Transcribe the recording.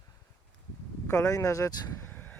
Kolejna rzecz.